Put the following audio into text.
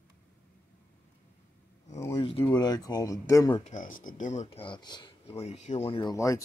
I always do what I call the dimmer test. The dimmer test is when you hear one of your lights.